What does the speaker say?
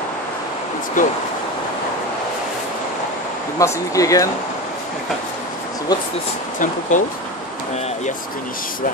It's cool. With Masayuki again. So what's this temple called? Yasukuni Shrine.